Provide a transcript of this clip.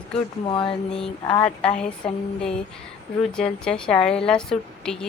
Good morning. आज आहे Sunday, रुजलच्या शाळेला सुट्टी.